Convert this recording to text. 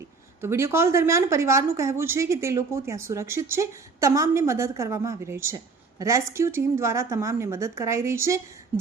તો video call દરમિયાન પરિવારનું કહેવું છે કે તે લોકો ત્યાં સુરક્ષિત છે, તમામને મદદ કરવામાં આવી રહી છે. રેસ્ક્યુ ટીમ દ્વારા તમામને મદદ કરાઈ રહી છે.